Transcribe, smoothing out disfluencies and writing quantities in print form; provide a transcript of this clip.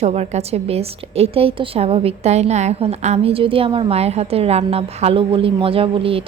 সবার কাছে বেস্ট, এটাই তো স্বাভাবিক, তাই না? এখন আমি যদি আমার মায়ের হাতের রান্না ভালো বলি, মজা বলি,